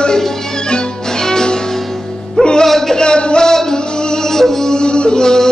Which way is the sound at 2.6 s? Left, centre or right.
Centre.